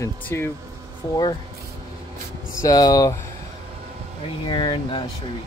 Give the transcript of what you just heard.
2, 4. So right here, not sure.